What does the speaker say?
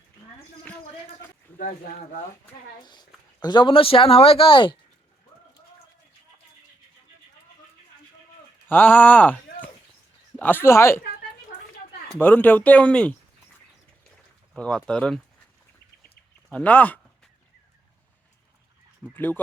अक्षय, शान हवाय काय? हा हा हा असतो हाय, भरून ठेवते मम्मी. बघ वातावरण. अण्णा उठली का?